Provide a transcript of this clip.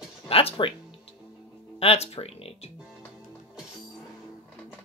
That's pretty neat. That's pretty neat.